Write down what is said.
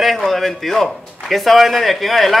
O de 22. Que esa vaina de aquí en adelante.